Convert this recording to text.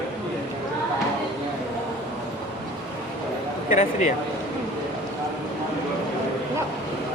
Okey rasa dia? Sedap.